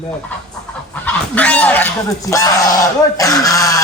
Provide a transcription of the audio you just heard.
ধরছি। ধরছি।